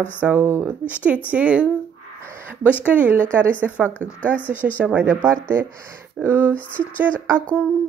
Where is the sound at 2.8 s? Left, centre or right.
Right.